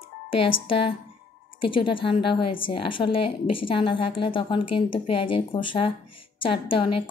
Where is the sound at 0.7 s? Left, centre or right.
Left.